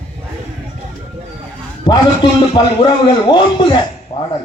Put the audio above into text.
பாசத்துண்டு பல் உறவுகள் ஓம்புக பாடல்.